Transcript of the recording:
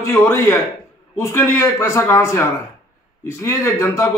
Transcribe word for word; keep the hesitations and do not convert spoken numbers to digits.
हो रही है, उसके लिए पैसा कहाँ से आ रहा है? इसलिए ये जनता को।